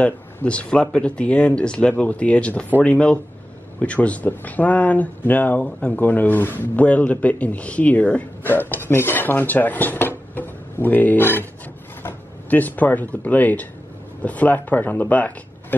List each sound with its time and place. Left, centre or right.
0.0 s a man's voice: centre